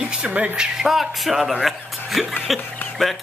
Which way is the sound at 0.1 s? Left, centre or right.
Right.